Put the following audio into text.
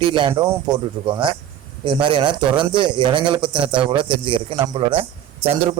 லேண்டும் போட்டுட்ருக்கோங்க. இது மாதிரியான தொடர்ந்து இடங்களை பற்றின தகவலை தெரிஞ்சுக்கிறதுக்கு நம்மளோட சந்திர.